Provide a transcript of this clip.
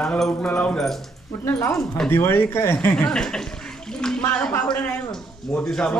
चांगला उठणं लावून घ्या. कुठनं लावून. दिवाळी काय? माझं पावडर आहे बघ. मोती साबण.